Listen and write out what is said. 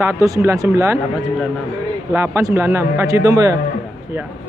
199 896. 896. Kaji Tombo ya? Ya.